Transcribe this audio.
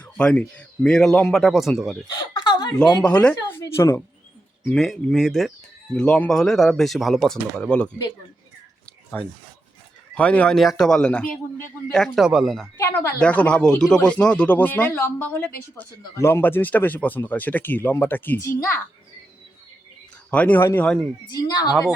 হয়নি। মেয়েরা লম্বাটা পছন্দ করে। আমার লম্বা হলে সব বেরিয়ে শোনো, মেয়েদের লম্বা হলে তারা বেশি ভালো পছন্দ করে। বলো কি? বেগুন। হয়নি, হয়নি, হয়নি, একটা পারলে না। বেগুন, বেগুন, বেগুন। একটাও পারলে না। কেন পারলাম না? আমি দেখো, ভাবো, দুটো ঠিকই বলেছি। প্রশ্ন, দুটো প্রশ্ন। মেয়েরা লম্বা হলে বেশি পছন্দ করে। লম্বা জিনিসটা বেশি পছন্দ করে, সেটা কি? লম্বাটা কি? ঝিঙা। হয়নি, হয়নি, হয়নি। ঝিঙা হবে। ভাবো।